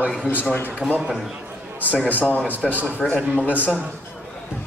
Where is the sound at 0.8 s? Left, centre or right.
Centre.